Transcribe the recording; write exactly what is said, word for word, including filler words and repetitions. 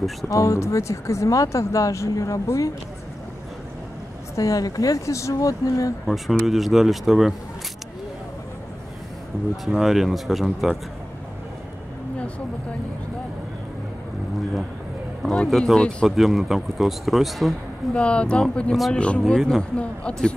А вот Что там было? В этих казематах, да, жили рабы. Стояли клетки с животными. В общем, люди ждали, чтобы выйти на арену, скажем так. Не особо-то они ждали. Ну да. А вот это вот подъемное там какое-то устройство. Да, там поднимали животных на... А типа.